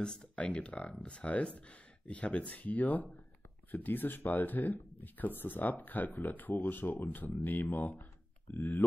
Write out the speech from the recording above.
Ist eingetragen. Das heißt, ich habe jetzt hier für diese Spalte, ich kürze das ab, kalkulatorischer Unternehmerlohn.